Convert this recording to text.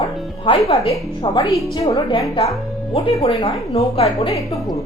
ভাই বাদে সবারই ইচ্ছে হলো ড্যামটা বোটে করে নয়, নৌকায় করে একটু ঘুরব।